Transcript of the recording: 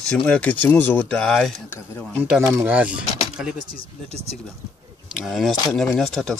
Uyagijima uzokuthi hayi umntanami kadli. Khaliphe lethi stick la. Hayi, ngiyabe ngiyasithatha.